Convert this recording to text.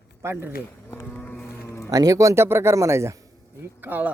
पांढरे. आणि हे कोणत्या प्रकार म्हणायचा? ही काळा.